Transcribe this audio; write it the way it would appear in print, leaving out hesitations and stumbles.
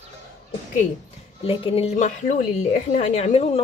Okay. لكن المحلول اللي إحنا هنعمله.